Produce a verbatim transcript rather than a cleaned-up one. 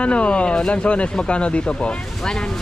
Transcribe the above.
Ano, lansones magkano dito po? one hundred.